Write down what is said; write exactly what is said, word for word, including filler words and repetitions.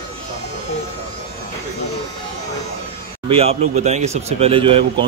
भाई आप लोग बताएंगे सबसे पहले जो है वो कौन।